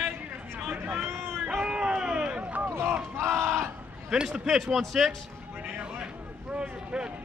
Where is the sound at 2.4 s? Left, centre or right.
Right.